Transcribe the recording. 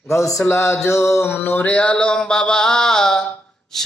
গৌসুল আজম নূরে আলম বাবা।